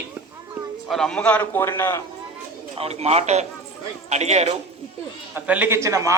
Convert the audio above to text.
వారు అమ్మగారు కోరిన ఆవిడకి మాట అడిగారు. ఆ తల్లికి ఇచ్చిన మాట.